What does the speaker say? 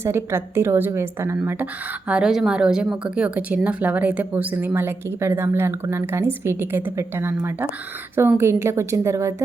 ప్రతిరోజు వేస్తానమాట. ఆ రోజు మా రోజా మొక్కకి ఒక చిన్న ఫ్లవర్ అయితే పూసింది. మా లక్కీకి పెడదాంలే అనుకున్నాను, కానీ స్వీటీకి అయితే పెట్టాను అనమాట. సో ఇంక ఇంట్లోకి వచ్చిన తర్వాత.